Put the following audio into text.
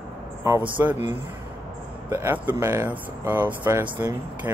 All of a sudden, the aftermath of fasting came.